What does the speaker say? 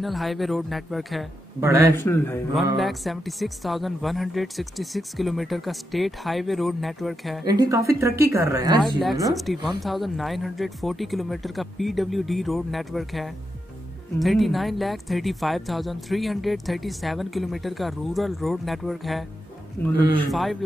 Highway road network है। बड़ा है। National highway. 1,76,166 kilometre का state highway road network है। इंडिया काफी तरक्की कर रहा है यार इस चीज़ में ना। 5,61,940 kilometre का PWD road network है। 39,35,337 kilometre का rural road network है। 5।